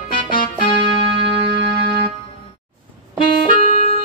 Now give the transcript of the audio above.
(no speech)